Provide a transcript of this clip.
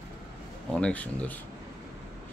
অনেক সুন্দর।